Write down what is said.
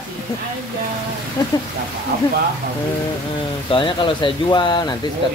Aja. Nggak apa-apa. Soalnya kalau saya jual nanti.